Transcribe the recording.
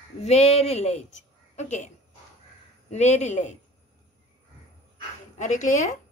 Very late. Okay, very late. Are you clear?